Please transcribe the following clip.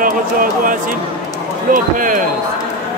جادو از این لوپز.